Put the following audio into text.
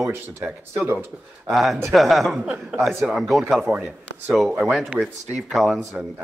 Interest in tech, still don't. And I said, I'm going to California. So I went with Steve Collins and